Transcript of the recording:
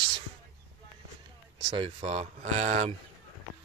So far.